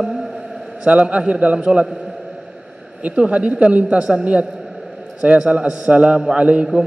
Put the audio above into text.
Salam akhir dalam sholat itu hadirkan lintasan niat. Saya salam assalamualaikum.